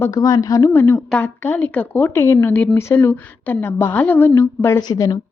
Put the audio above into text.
ಭಗವಾನ್ ಹನುಮನು ತಾತ್ಕಾಲಿಕ ಕೋಟೆಯನ್ನು ನಿರ್ಮಿಸಲು ತನ್ನ ಬಾಲವನ್ನು ಬಳಸಿದನು.